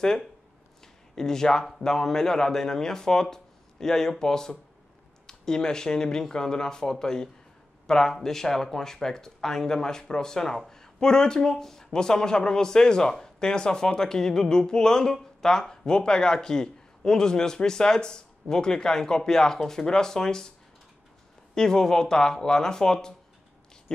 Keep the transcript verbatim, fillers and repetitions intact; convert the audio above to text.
C, ele já dá uma melhorada aí na minha foto e aí eu posso ir mexendo e brincando na foto aí para deixar ela com um aspecto ainda mais profissional. Por último, vou só mostrar para vocês, ó, tem essa foto aqui de Dudu pulando, tá? Vou pegar aqui um dos meus presets, vou clicar em copiar configurações e vou voltar lá na foto.